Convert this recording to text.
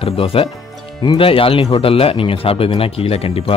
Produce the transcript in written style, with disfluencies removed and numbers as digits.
தோசை. இந்த யாழினி ஹோட்டலில் நீங்கள் சாப்பிட்டதுன்னா கீழே கண்டிப்பாக.